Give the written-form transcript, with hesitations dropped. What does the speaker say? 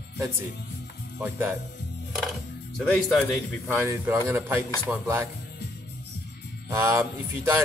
That's it, like that. So these don't need to be painted, but I'm going to paint this one black. If you don't